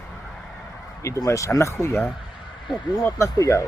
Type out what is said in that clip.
І думаєш, а нахуя? Ну от нахуя?